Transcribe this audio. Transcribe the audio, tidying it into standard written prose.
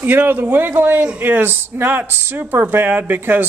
You know, the wiggling is not super bad because